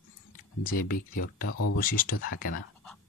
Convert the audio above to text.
যে বিক্রিয়কটা অবশিষ্ট থাকে না।